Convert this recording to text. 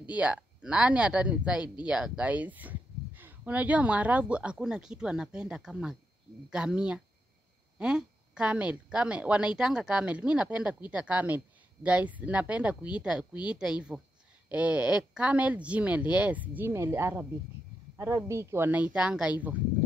Nani atanisaidia guys? Unajua Mwarabu hakuna kitu anapenda kama gamia. Eh? Camel, camel, wanaitanga camel. Mi napenda kuita camel guys, napenda kuita hivyo. Camel, Gmail, yes, Gmail Arabic. Arabic wanaitanga hivyo.